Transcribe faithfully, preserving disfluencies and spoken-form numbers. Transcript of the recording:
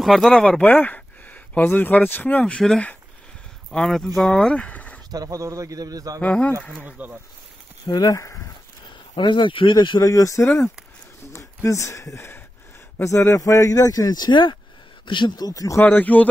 Yukarıda da var baya. Fazla yukarı çıkmayalım. Şöyle Ahmet'in danaları. Şu tarafa doğru da gidebiliriz abi. Aha. Yakınımızdalar. Şöyle arkadaşlar köyü de şöyle gösterelim. Biz mesela Refah'a giderken ilçeye kışın yukarıdaki yolda.